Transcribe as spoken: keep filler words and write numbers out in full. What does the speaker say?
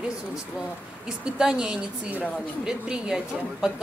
Присутствовало. Испытания инициированы предприятием под.